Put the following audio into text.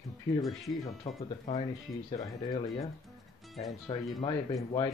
Computer issues on top of the phone issues that I had earlier, and so you may have been waiting.